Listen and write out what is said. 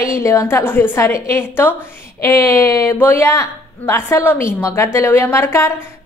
Y levantarlo voy a usar esto. Voy a hacer lo mismo, acá te lo voy a marcar.